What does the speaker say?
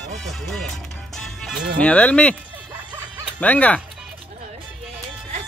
Mi Adelmi, venga.